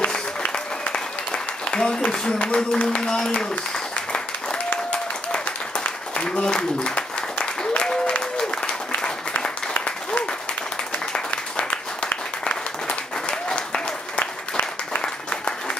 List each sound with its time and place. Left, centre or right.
1.7 s speech: centre
6.4 s applause: left
12.4 s applause: left
14.2 s applause: left